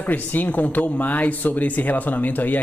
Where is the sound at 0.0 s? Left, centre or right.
Left.